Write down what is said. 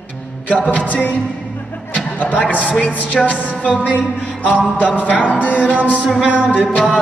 Cup of tea, a bag of sweets just for me. I'm dumbfounded, I'm surrounded by.